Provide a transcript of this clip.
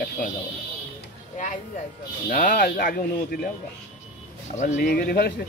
একসময় যাবো না। না, আগে অনুমতি নেওয়া, আবার নিয়ে গেলে।